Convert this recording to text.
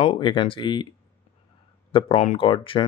Now you can see the prompt got gen.